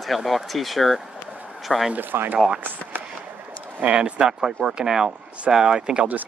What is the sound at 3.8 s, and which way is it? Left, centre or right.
Speech, right.